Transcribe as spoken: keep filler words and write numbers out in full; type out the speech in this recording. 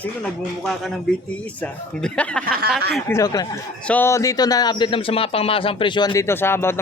Sino nagmumukha ka ng B T S ah? Joke lang. So dito na update naman sa mga pangmasang presyohan dito sa about.